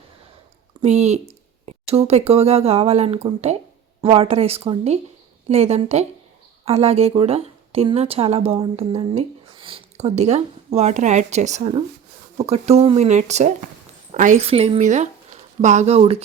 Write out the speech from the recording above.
మీ soup ఎక్కువగా కావాలనుకుంటే water వేసుకోండి, లేదంటే అలాగే కూడా తిన్నా చాలా బాగుంటుందండి. కొద్దిగా వాటర్ యాడ్ చేశాను. ఒక 2 minutes high flame మీద బాగా ఉడికి.